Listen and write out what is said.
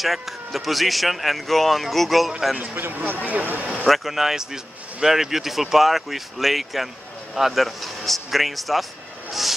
Check the position and go on Google and recognize this very beautiful park with lake and other green stuff.